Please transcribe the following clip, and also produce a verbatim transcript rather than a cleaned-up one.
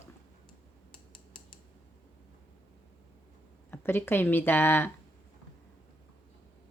아프리카입니다.